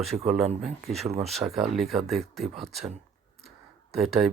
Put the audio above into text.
প্রবাসী কল্যাণ ব্যাংক কিশোরগঞ্জ শাখা লেখা দেখতেই পাচ্ছেন। তো এটাই।